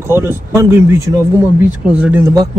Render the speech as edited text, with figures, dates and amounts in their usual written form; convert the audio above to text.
Call us. I'm going beach, you know. I've got my beach clothes ready in the back.